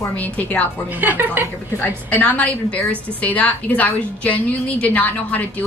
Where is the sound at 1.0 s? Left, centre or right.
Right.